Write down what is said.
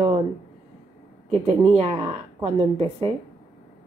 Que tenía cuando empecé.